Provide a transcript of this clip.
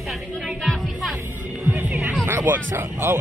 That works out. Oh,